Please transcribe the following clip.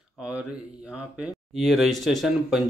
और यहाँ पे ये रजिस्ट्रेशन।